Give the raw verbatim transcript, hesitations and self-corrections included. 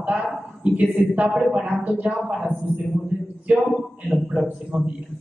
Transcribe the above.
Y que se está preparando ya para su segunda edición en los próximos días.